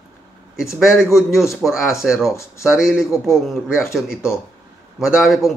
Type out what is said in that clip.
It's very good news for us, Sir Rox. Sarili ko pong reaksyon ito. Madami pong